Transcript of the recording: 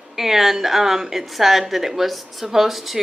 And it said that it was supposed to